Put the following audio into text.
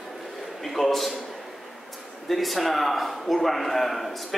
Because there is an urban space.